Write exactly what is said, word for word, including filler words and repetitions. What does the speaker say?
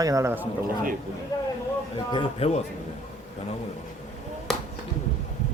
날아갔습니다. 아니, 배, 배워서 그래. 변하고.